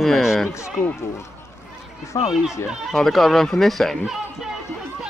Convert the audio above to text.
Yeah. Big scoreboard. Be far easier. Oh, they've got to run from this end.